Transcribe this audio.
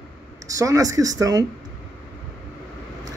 Só nas que estão.